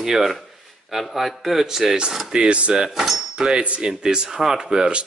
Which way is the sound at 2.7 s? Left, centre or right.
Centre.